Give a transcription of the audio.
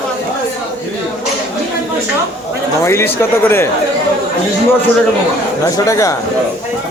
মামা, ইলিশ কত করে? ইলিশ 900 টাকা মামা। 900 টাকা।